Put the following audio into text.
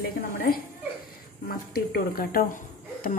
ഇതിലേക്ക് നമ്മുടെ മത്തി ഇട്ട് കൊടുക്കാം കേട്ടോ.